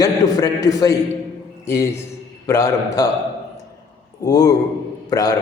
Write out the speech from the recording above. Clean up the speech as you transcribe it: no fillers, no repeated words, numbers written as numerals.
To fructify is prarabdha, old.